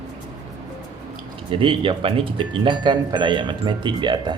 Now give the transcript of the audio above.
Okay, jadi jawapan ni kita pindahkan pada ayat matematik di atas.